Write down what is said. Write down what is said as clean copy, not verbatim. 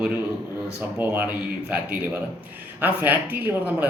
ഒരു സംഭവമാണ് ഈ ഫാറ്റി ലിവർ. ആ ഫാറ്റി ലിവർ നമ്മൾ